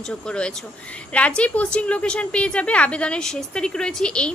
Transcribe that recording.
যোগ্য রয়েছে। রাজ্যে পোস্টিং লোকেশন পেয়ে যাবে। আবেদনের শেষ তারিখ রয়েছে এই।